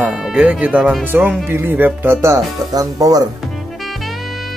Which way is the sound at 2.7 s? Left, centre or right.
Right.